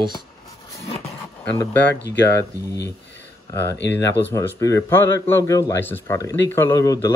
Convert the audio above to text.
On the back, you got the Indianapolis Motor Speedway product logo, licensed product IndyCar logo, the